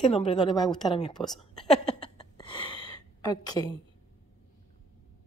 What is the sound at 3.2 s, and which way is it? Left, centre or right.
Speech, centre.